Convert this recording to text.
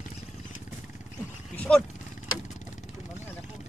Fish on!